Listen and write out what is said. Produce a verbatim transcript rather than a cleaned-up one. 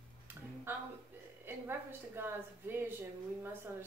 Um, in reference to God's vision, we must understand.